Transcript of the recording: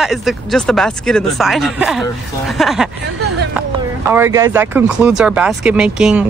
Is just the basket and the sign. All right, guys, that concludes our basket making.